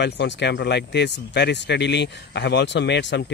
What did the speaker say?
Phone's camera like this very steadily. I have also made some